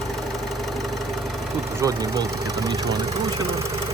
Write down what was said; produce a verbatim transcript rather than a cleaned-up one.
Тут жодні болтики, там нічого не кручено.